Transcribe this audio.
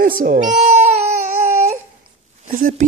Eso. Ese.